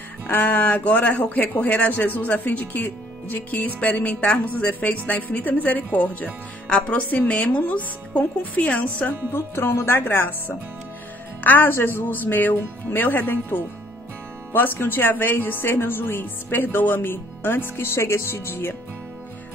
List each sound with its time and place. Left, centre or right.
0.3 s speech: left
9.6 s speech: left